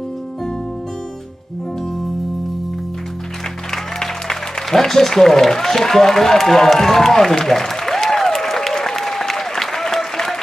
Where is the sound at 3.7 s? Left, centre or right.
Centre.